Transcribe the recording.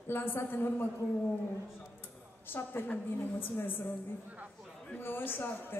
Lansat în urmă cu 7 luni, bine, mulțumesc, Robi. Nu, 7.